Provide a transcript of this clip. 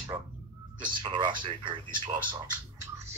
This is from the Rocksteady period, these 12 songs.